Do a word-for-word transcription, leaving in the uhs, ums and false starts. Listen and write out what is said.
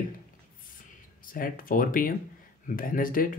At four P M, Wednesday.